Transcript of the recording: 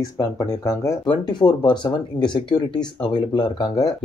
Plan பண்ணிருக்காங்க. 24/7 இங்க securities அவைலபிளா இருக்காங்க.